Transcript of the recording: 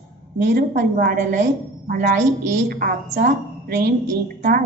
मेरो परिवारले मलाई एक आपसा प्रेम, एकता।